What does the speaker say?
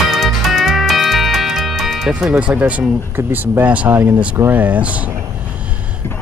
Definitely looks like there's could be some bass hiding in this grass.